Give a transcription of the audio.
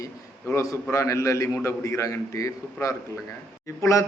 எவ்வளோ சூப்பராக நெல் அள்ளி மூட்டை பிடிக்கிறாங்கன்ட்டு சூப்பராக இருக்குல்லங்க. இப்போலாம்.